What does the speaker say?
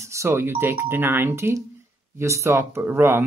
So you take the 90, you stop ROM.